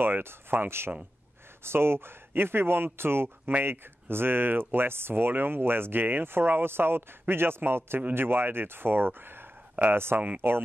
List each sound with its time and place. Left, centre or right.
0.0 s speech: right